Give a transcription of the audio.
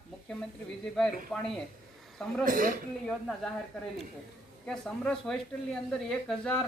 મુખ્યમંત્રી વિજયભાઈ રૂપાણીએ સમરસ હોસ્ટેલની યોજના જાહેર કરેલી છે કે સમરસ હોસ્ટેલની અંદર 1000.